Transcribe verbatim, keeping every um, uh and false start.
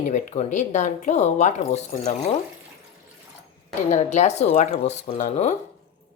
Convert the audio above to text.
పెట్టుకోండి. దాంట్లో వాటర్ పోసుకుందాము. ఒకటిన్నర గ్లాసు వాటర్ పోసుకున్నాను.